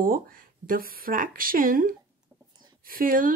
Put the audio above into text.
The fraction filled.